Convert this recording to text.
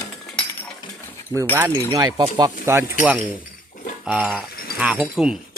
มื้อวานนี่ย้อยปอกๆ ตอนช่วง 5-6 ทุ่ม